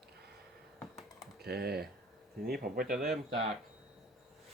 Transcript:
โอเค ทีนี้ผมก็จะเริ่มจาก